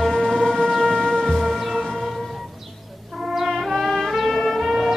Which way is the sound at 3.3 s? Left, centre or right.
Centre.